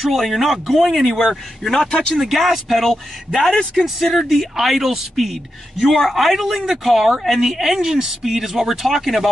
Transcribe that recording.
And you're not going anywhere, you're not touching the gas pedal, that is considered the idle speed. You are idling the car, and the engine speed is what we're talking about.